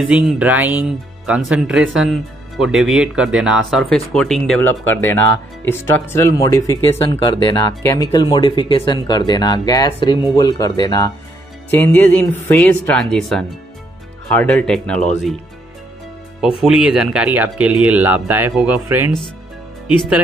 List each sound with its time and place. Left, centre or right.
0.1 s speech: centre
16.3 s speech: centre